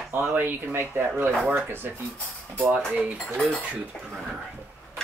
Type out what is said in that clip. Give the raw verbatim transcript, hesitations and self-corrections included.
Only way you can make that really work is if you bought a Bluetooth printer.